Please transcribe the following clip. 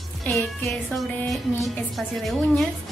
Que es sobre mi espacio de uñas.